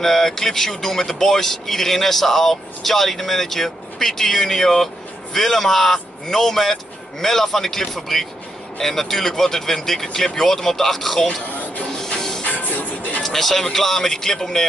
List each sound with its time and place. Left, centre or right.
0.0 s speech: centre
12.2 s music: centre
12.4 s music: left
13.2 s speech: centre